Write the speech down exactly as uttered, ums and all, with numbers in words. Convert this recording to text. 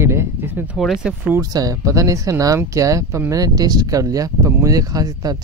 है जिसमें थोड़े से फ्रूट्स हैं, पता नहीं इसका नाम क्या है, पर मैंने टेस्ट कर लिया पर मुझे खास इतना।